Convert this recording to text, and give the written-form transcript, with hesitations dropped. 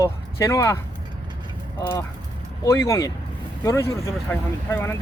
제노아 5201 이런 식으로 주로 사용합니다. 사용하는데.